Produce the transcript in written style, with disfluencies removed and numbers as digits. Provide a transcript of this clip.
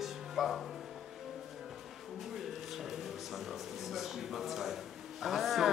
Bam. Das schaut interessant aus, das ist Überzeit. Ach so.